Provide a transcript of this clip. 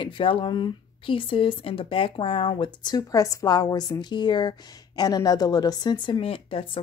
Vellum pieces in the background with two pressed flowers in here and another little sentiment that's a